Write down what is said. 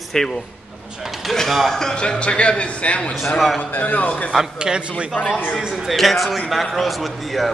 Table. Check out his sandwich. I don't know what that is. I'm canceling macros with the.